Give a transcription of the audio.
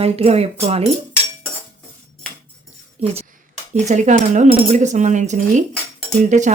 లైట్గా వేపుకోవాలి. ఈ చలికాలంలో నువ్వులకు సంబంధించినవి తింటే.